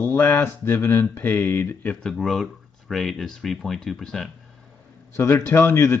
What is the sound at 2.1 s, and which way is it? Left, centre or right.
Speech, centre.